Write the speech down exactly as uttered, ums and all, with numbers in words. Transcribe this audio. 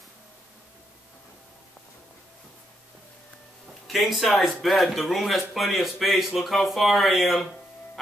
King size bed. The room has plenty of space. Look how far I am.